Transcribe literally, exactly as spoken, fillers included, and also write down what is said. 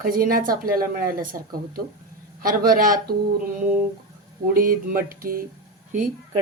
खजिनाच आपल्याला मिळाल्यासारखा होतो. हरभरा, तूर, मूग, उडीद, मटकी ही.